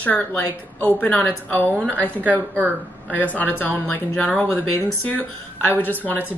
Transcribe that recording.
Shirt like open on its own, I think I guess on its own, like in general with a bathing suit, I would just want it to